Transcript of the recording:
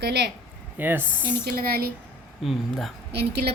അല്ലേ? യെസ്. എനിക്കുള്ള താലി. ഇതാ. എനിക്കുള്ള.